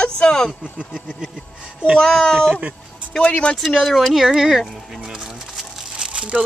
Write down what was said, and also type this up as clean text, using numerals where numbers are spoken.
Awesome. Wow. Wait, he wants another one. Here, here, here. Another one. Go.